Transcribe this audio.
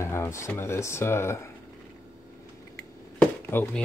I have some of this oatmeal.